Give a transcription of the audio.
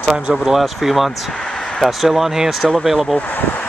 Times over the last few months. Still on hand, still available.